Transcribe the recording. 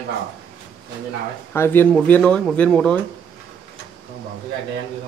Vào như nào ấy? Hai viên, một viên thôi, một viên một thôi. Không bảo cái gạch đen.